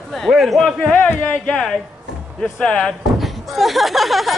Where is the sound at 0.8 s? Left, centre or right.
Centre.